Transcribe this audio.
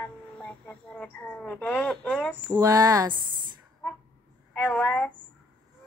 My favorite holiday is Was. I was.